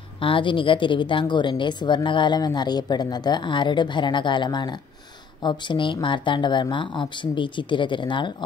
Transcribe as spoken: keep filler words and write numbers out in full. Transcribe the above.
ആധുനിക തിരുവിതാംകൂറിന്റെ സുവർണകാലം എന്നറിയപ്പെടുന്നത് ആരുടെ ഭരണകാലമാണ്? Option A Marthanda Varma, option B Chithira Thirunal.